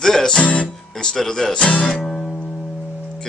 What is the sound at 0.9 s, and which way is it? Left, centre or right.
Speech, centre.